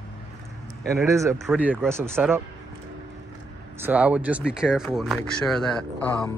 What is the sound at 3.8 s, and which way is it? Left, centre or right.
Speech, centre.